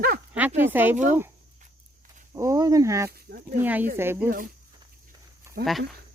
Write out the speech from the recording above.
หักที่ใส่บุ โอ้ยมันหักเฮียอยู่ใส่บุ ไป